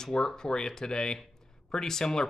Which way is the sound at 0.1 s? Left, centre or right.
Centre.